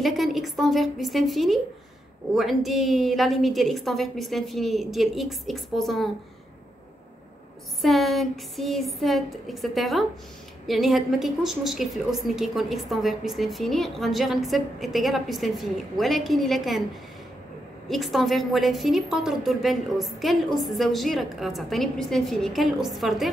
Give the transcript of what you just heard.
الا كان x tend vers plus l'infini وعندي la limite ديال x tend vers plus l'infini ديال x exposant 5 6 7 et cetera، يعني هاد ما كيكونش مشكل في الاس ملي كيكون x tend vers plus l'infini، غنجي غنكتب est égal plus l'infini. ولكن الا كان x tend vers moins l'infini بقاو تردوا البال الاس، كان الاس زوجي راك غتعطيني plus l'infini، كان الاس فردي.